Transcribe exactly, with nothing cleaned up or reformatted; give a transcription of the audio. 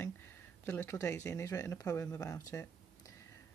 The little daisy, and he's written a poem about it.